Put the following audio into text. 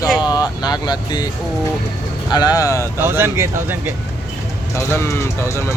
నాకు నత్తి ఆడ. 1000K, 1000K. 1000.